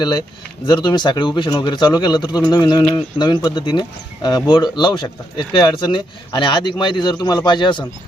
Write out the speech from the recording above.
आहे. जर तुम्ही साखळी उपोषण वगैरे चालू केलं तर तुम्ही नवीन नवीन नवीन नवीन पद्धतीने बोर्ड लावू शकता, यात काही अडचण नाही. आणि अधिक माहिती जर तुम्हाला पाहिजे असेल.